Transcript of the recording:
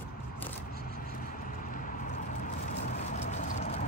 (no speech)